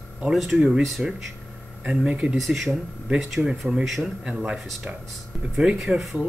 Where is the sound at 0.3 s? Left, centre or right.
Centre.